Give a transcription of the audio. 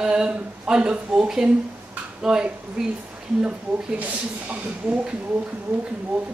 I love walking, like really fucking love walking. I could walk and walk and walk and walk.